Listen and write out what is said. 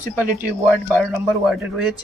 Municipality word 12 নম্বর ওয়ার্ডে রয়েছে।